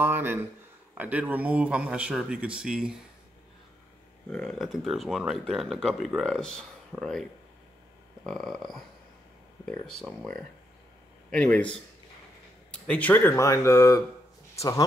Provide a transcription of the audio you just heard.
And I did remove, I'm not sure if you could see, I think there's one right there in the guppy grass, right there somewhere. Anyways, they triggered mine to hunt.